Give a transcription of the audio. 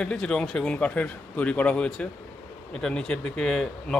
চিটাগং সেগুন কাঠের তৈরি করা হয়েছে। এটা নিচের দিকে।